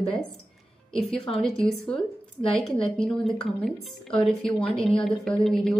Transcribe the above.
Best. If you found it useful, like and let me know in the comments, or if you want any other further videos.